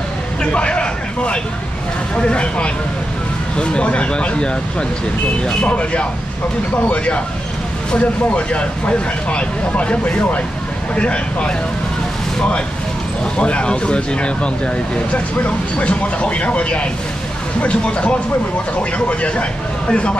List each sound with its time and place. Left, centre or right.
0.4 s a sound: left
2.1 s speech: left
7.9 s speech: left
13.4 s speech: left